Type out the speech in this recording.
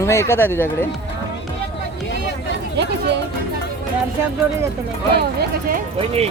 तुम्ही एकच आहे तुझ्याकडे? हे कसे? 400 जोडी देतले. हे कसे?